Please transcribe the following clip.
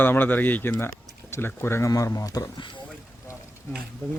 നമ്മളെ തിരക്കിയിരിക്കുന്ന ചില കുരങ്ങന്മാർ മാത്രം.